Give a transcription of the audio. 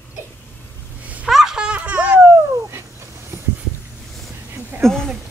Ha ha ha! Okay, I want to.